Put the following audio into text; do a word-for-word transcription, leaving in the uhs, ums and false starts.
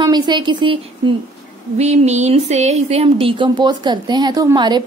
हम इसे किसी भी मीन से इसे हम डीकम्पोज करते हैं तो हमारे।